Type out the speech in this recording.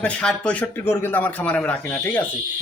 60-65 গরু কিন্তু আমার খামারে আমি রাখি না, ঠিক আছে।